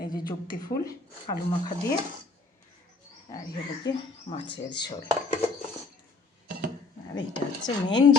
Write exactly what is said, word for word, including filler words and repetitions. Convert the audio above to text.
এই যে যুক্তি ফুল আলু মাখা দিয়ে, আর এই হলো গিয়ে মাছের ঝোল। আর এইটা হচ্ছে মেন।